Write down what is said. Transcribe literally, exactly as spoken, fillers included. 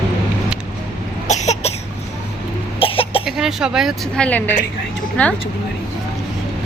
এখানে সবাই হচ্ছে থাইল্যান্ডের না?